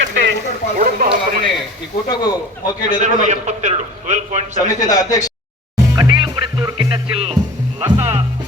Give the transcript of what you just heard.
ಈ ಕೂಟಗೂ ಮೊಕ್ಕೇಡಿ 72, 12. ಸಮಿತಿಯ ಅಧ್ಯಕ್ಷ. ಕಟೀಲು ಕುಡಿತೂರು ಕಿನ್ನಚ್ಚಿಲ್ ಲತಾ.